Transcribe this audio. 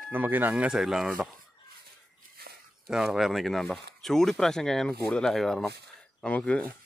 നമുക്കിനി അങ്ങേ സൈഡിലാണ് കേട്ടോ. അവിടെ പയർ നിൽക്കുന്നുണ്ടോ. ചൂട് ഇപ്രാവശ്യം കഴിയാൻ കൂടുതലായ കാരണം നമുക്ക്.